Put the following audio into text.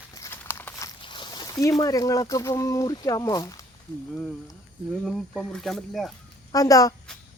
ഈ മരങ്ങളൊക്കെ ഇപ്പം മുറിക്കാമോ? ഇതൊന്നും ഇപ്പം മുറിക്കാൻ പറ്റില്ല. എന്താ?